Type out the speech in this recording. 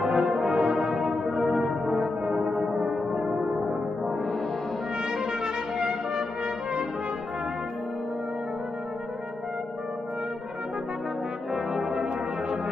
(no speech)